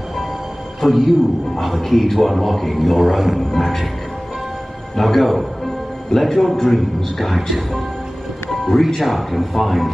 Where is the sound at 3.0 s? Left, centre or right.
Centre.